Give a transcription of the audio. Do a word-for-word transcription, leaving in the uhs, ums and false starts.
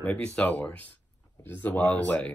Maybe Star Wars, which is a while away.